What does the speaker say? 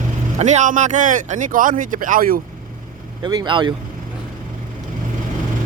อันนี้เอามาแค่ อันนี้ก่อนพี่จะไปเอาอยู่ จะวิ่งไปเอาอยู่